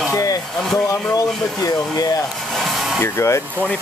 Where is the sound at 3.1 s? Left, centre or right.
Left.